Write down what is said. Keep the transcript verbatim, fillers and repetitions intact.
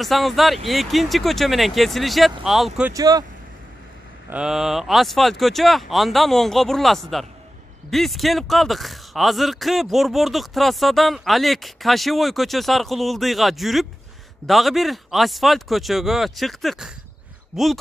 Барсаңыздар, экинчи көчө менен кесилишет. Ал көчө асфальт көчө, андан оңго буруласыздар. Биз келип калдык. Азыркы борбордук трассадан Олег Кошевой көчөсү аркылуу ылдыйга жүрүп, дагы бир асфальт көчөгө чыктык. Бул.